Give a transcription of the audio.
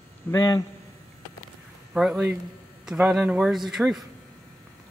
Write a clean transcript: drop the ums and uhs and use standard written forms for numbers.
Been rightly dividing the words of truth.